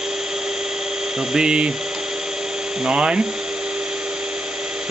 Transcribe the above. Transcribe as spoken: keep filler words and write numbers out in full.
There'll be nine.